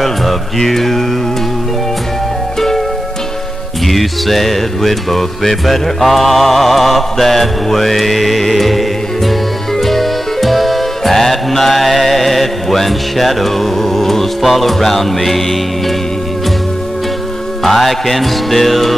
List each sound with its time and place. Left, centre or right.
0.0 s mantra: centre
3.8 s music: centre
17.6 s music: centre